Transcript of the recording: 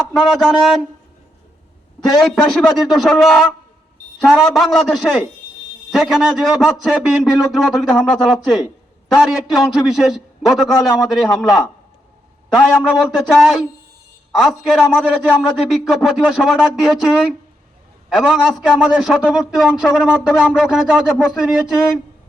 আপনারা জানেন যে এই ফ্যাসিবাদীর দোসররা সারা বাংলাদেশে যেখানে যে পাচ্ছে বিএনপি লোকদের অতর্কিত হামলা চালাচ্ছে, তারই একটি অংশ বিশেষ গতকাল আমাদের এই হামলা। তাই আমরা বলতে চাই, আজকের আমাদের যে আমরা যে বিক্ষোভ প্রতিবাদ সভা ডাক দিয়েছি এবং আজকে আমাদের স্বতঃস্ফূর্ত অংশগ্রহণের মাধ্যমে আমরা ওখানে যাওয়ার যে প্রস্তুতি নিয়েছি।